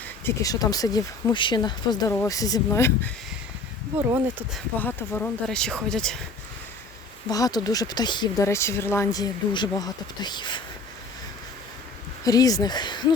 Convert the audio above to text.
Тільки що там сидів мужчина, поздоровався зі мною. Ворони тут, багато ворон, до речі, ходять. Багато дуже птахів, до речі, в Ірландії. Дуже багато птахів. Різних. Ну,